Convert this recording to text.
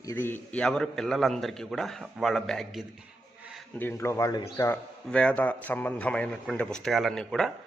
ఇది ఎవరి పిల్లలందరికీ కూడా వాళ్ళ బ్యాగ్ ఇది. దీంట్లో వాళ్ళ యొక్క వేద సంబంధమైనటువంటి పుస్తకాలన్నీ కూడా.